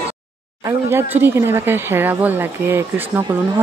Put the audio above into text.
আৰু ইয়াত যদি কেনেবাকৈ হেৰাব লাগে, কৃষ্ণ ক'লো নহয়।